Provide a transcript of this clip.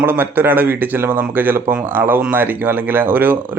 നമ്മൾ മറ്റൊരാളുടെ വീട്ടിൽ ചെല്ലുമ്പോൾ നമുക്ക് ചിലപ്പം അളവൊന്നായിരിക്കും, അല്ലെങ്കിൽ ഒരു